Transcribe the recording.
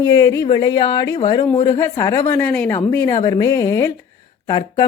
ஏறி விளையாடி வருமுருக சரவணனை நம்பினவர் மேல் தர்க்கம்.